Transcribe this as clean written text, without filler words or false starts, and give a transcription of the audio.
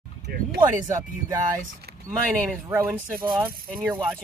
What is up, you guys? My name is Rowan Sigaloff, and you're watching